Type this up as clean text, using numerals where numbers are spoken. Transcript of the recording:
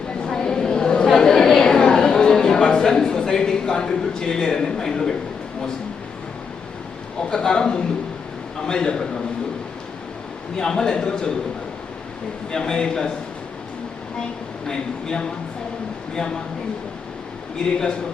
ఈ పర్సన్ సొసైటీకి కాంట్రిబ్యూట్ చేయలేరు అనేది మైండ్లో పెట్టుకుంటారు మోస్ట్లీ. ఒక్క తరం ముందు అమ్మాయిలు చెప్పండి రా ముందు, మీ అమ్మలు ఎంతవరకు చదువుకున్నారు? మీ అమ్మాయి ఏ క్లాస్? 9. మీ అమ్మ? మీ అమ్మ? మీరు ఏ క్లాస్లో?